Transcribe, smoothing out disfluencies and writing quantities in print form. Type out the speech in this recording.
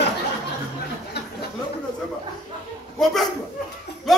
Alafu nasema wapendwa.